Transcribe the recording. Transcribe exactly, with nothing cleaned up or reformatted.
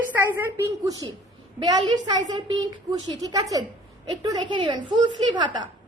সাইজের পিঙ্ক কুশি, বিয়াল্লিশ সাইজের পিঙ্ক কুশি, ঠিক আছে? একটু দেখে নেবেন, ফুল স্লিভ হাতা।